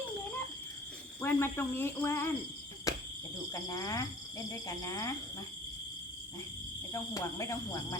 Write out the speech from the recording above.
อ้วนมาตรงนี้อ้วน จะดุกันนะ เล่นด้วยกันนะ มา มาไม่ต้องห่วงไม่ต้องห่วงมา